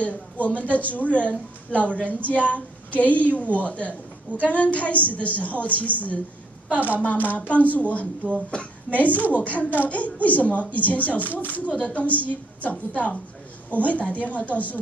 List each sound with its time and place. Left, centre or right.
0.0 s a woman's voice: left
8.9 s a woman's voice: left